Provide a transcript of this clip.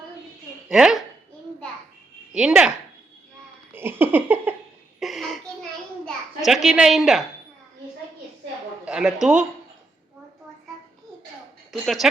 હે? ઈંડા. ચકીના ઈંડા. અને તું? તું તો.